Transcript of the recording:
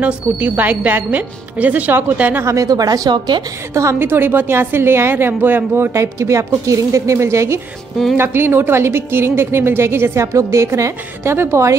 Scooty bike bag में। जैसे शौक होता है ना, हमें तो बड़ा शौक है, तो हम भी थोड़ी बहुत यहाँ से ले आए। रेम्बो एम्बो टाइप की भी आपको कीरिंग देखने मिल जाएगी, नकली नोट वाली भी कीरिंग देखने मिल जाएगी, जैसे आप लोग देख रहे हैं। तो यहाँ पे बड़ी